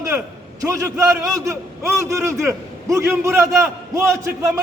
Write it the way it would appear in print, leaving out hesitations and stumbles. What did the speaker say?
Çocuklar öldü, öldürüldü. Bugün burada bu açıklama.